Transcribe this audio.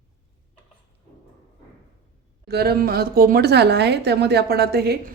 गरम कोमट झाला आहे, त्यामध्ये आपण आता हे.